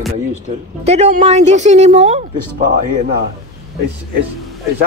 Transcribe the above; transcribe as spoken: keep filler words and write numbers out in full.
They used to. They don't mine this anymore? This part here, no. It's it's it's.